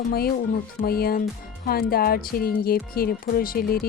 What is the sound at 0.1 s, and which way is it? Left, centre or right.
Speech, left.